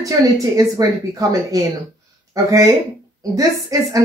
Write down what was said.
Opportunity is going to be coming in. Okay? This is an